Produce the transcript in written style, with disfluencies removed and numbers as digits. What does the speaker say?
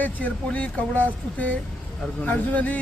चेरपोली, Kavda, स्तुते, अर्जुनली.